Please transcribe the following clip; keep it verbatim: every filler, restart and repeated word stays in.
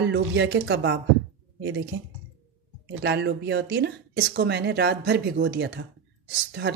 लोबिया के कबाब, ये देखें, ये लाल लोबिया होती है ना, इसको मैंने रात भर भिगो दिया था।